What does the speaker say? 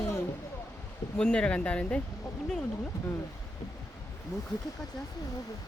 못 내려간다는데? 못 내려간다고요? 응. 뭐 그렇게까지 하세요.